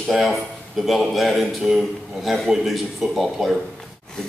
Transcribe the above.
Staff develop that into a halfway decent football player.